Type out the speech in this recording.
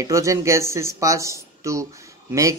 Nitrogen gas is passed to make.